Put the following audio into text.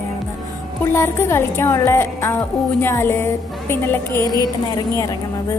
പിള്ളേർക്ക് കളിക്കാനുള്ള ഊഞ്ഞാല്, പിന്നെല്ലാം കയറിയിട്ട് ഇറങ്ങി ഇറങ്ങുന്നത്.